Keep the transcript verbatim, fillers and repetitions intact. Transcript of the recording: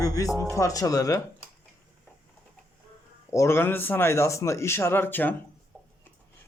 Biz bu parçaları organize sanayide aslında iş ararken.